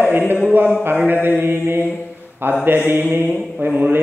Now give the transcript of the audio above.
එන්න පුළුවන් පරිණත වීමෙන්, අත්දැකීමෙන් ඔය මුල්.